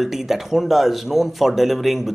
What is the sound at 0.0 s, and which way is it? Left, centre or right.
Speech, centre.